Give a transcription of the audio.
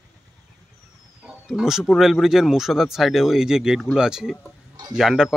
তো নসিপুর রেল ব্রিজের মুর্শিদাবাদ সাইডেও এই যে গেটগুলো আছে, যে আন্ডারপাস।